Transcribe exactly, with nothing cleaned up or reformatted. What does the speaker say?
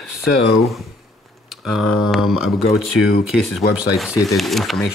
So um, I will go to Case's website to see if there's information.